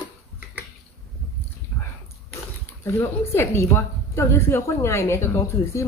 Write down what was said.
แต่ที่ว่าอุ้ยเสียบดีบ่เจ้าจะเสือคนง่ายแหมเจ้าต้องถือซิม